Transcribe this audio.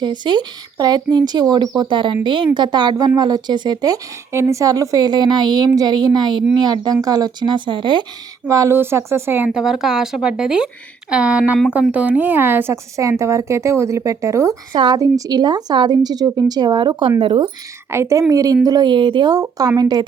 వచ్చేసి ప్రయత్నించి ఓడిపోతారండి. ఇంకా థర్డ్ వన్ వాళ్ళు వచ్చేసి అయితే ఎన్నిసార్లు ఫెయిల్ అయినా, ఏం జరిగినా, ఎన్ని అడ్డంకాలు వచ్చినా సరే వాళ్ళు సక్సెస్ అయ్యేంత వరకు ఆశపడ్డది నమ్మకంతో సక్సెస్ అయ్యేంత వరకు అయితే వదిలిపెట్టరు. ఇలా సాధించి చూపించేవారు కొందరు. అయితే మీరు ఇందులో ఏదో కామెంట్ అయితే.